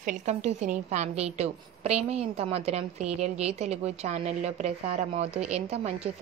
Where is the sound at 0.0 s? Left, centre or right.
Right.